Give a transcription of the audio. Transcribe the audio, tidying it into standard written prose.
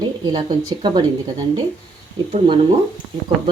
ఇలా కొంచెం చిక్కబడింది కదండి. ఇప్పుడు మనము ఈ కొబ్బరి.